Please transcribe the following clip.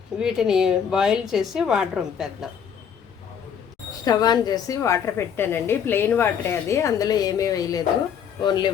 వీటిని బాయిల్ చేసి water వంపేద్దాం. Stove on చేసి వాటర్ పెట్టానండి. ప్లెయిన్ వాటరే అది, అందులో ఏమీ వేయలేదు, ఓన్లీ.